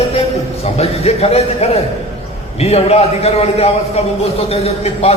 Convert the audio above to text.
संभाजी, जे खरं आहे ते खरं आहे. मी एवढा अधिकारवाणीने आवाज काढून बोलतो, त्याच्यात मी 5.